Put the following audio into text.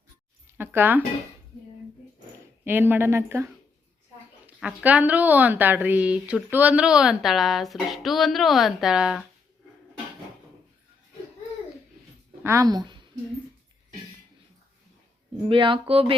ಅಕ್ಕ, ಏನು ಮಾಡೋಣ ಅಕ್ಕ? ಅಕ್ಕ ಅಂದರೂ ಅಂತಾಳ್ರಿ, ಚುಟ್ಟು ಅಂದರೂ ಅಂತಾಳ, ಸೃಷ್ಟು ಅಂದರೂ ಅಂತಾಳ. ಆಮು ಯಾಕೋ.